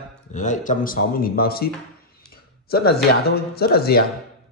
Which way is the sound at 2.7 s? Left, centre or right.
Left.